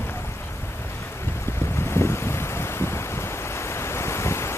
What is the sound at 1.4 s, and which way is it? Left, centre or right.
Boat, left.